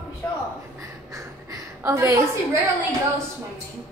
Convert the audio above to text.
Sure. Okay. And plus he rarely goes swimming.